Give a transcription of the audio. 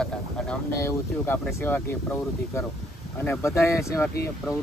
હતા અને અમને એવું થયું કે આપણે સેવાકીય પ્રવૃત્તિ કરો અને બધાએ સેવાકીય પ્રવૃત્તિ.